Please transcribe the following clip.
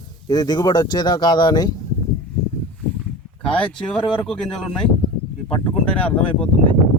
ఇది దిగుబడి వచ్చేదా కాదా అని. కాయ చివరి వరకు గింజలు ఉన్నాయి, ఇవి పట్టుకుంటేనే అర్థమైపోతుంది.